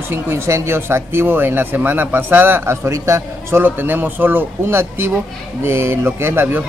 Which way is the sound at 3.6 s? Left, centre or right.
Right.